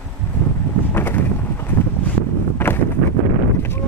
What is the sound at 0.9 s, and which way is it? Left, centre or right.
Vehicle, left.